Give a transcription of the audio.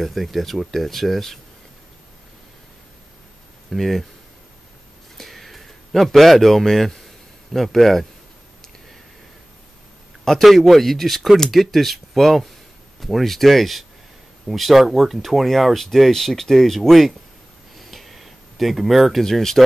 I think that's what that says. Yeah. Not bad though, man. Not bad. I'll tell you what, you just couldn't get this, well, one of these days, when we start working 20 hours a day, 6 days a week, I think Americans are going to start.